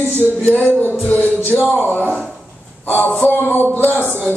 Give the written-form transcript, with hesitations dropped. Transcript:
Should be able to enjoy a formal blessing.